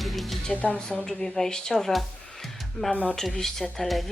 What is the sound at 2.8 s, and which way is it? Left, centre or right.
Speech, left.